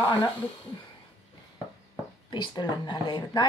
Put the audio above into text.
Aina pistellä nämä leivät. Nämä